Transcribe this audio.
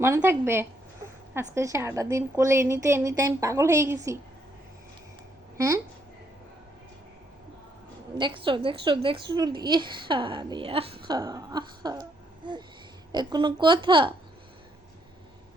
মনে থাকবে? আজকে সারাটা দিন কোলে নিতে নিতে আমি পাগল হয়ে গেছি। হ্যাঁ, দেখছো দেখছো দেখছো, আরে আহা আহা, এ কোনো কথা?